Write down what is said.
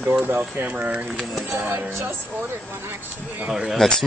Doorbell camera or anything like that? I just ordered one, actually. Oh, really? That's